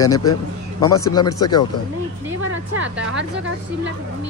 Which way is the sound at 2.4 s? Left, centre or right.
Right.